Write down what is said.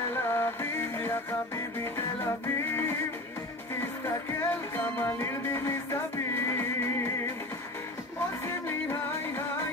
תל אביב, יא חביבי תל אביב, תסתכל כמה לירדים מסביב, עושים לי היי היי.